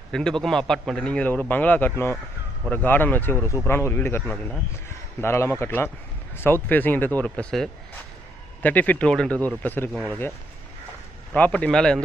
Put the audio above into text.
ரெண்டு பக்கமும் அப்பார்ட்மெண்ட். நீங்கள் இதில் ஒரு பங்களா கட்டணும், ஒரு கார்டன் வச்சு ஒரு சூப்பரான ஒரு வீடு கட்டணும் அப்படின்னா தாராளமாக கட்டலாம். சவுத் ஃபேஸிங்கிறது ஒரு ப்ளஸ்ஸு, 30 ஃபீட் ரோடுன்றது ஒரு ப்ளஸ் இருக்குது உங்களுக்கு. ப்ராப்பர்ட்டி மேலே எந்த